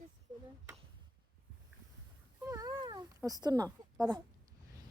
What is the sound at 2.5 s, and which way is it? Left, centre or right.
Cat, centre.